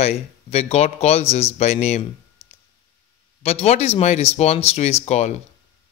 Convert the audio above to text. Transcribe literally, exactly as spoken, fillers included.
Where God calls us by name. But what is my response to His call?